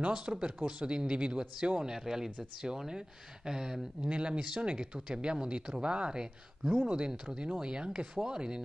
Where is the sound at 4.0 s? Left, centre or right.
Right.